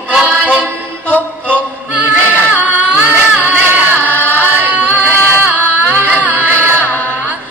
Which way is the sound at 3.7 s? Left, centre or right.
Right.